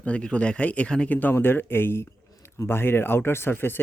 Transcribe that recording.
আপনাদেরকে একটু দেখাই, এখানে কিন্তু আমাদের এই বাহিরের আউটার সারফেসে।